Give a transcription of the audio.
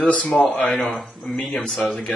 This is a small, medium size, I guess.